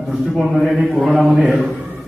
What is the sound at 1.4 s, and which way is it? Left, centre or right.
Speech, centre.